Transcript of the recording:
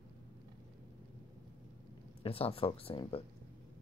It's not focusing, but.